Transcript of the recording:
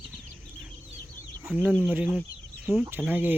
11 ಮರಿನೂ ಚೆನ್ನಾಗೇ.